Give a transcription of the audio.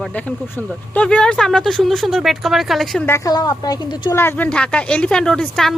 দেখেন খুব সুন্দর। তো ভিউয়ার্স, আমরা তো সুন্দর সুন্দর বেড কভারের কালেকশন দেখালাম। আপনারা কিন্তু চলে আসবেন ঢাকা elephant road eastern.